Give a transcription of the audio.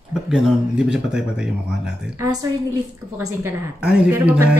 Ba't ganon? Hindi ba siya patay-patay yung mukha natin? Ah, sorry, nilift ko po kasi yung kalahati. Pero Ah, nilift nyo na.